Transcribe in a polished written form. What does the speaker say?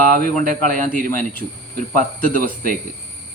കൊണ്ടേ കളയാൻ തീരുമാനിച്ചു ഒരു 10 ദിവസത്തേക്ക്.